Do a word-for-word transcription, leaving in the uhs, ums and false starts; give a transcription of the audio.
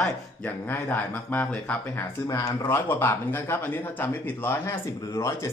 อย่างง่ายดายมากๆเลยครับ ไปหาซื้อมาอันร้อยกว่าบาทเหมือนกันครับ อันนี้ถ้าจำไม่ผิด ร้อยห้าสิบ หรือ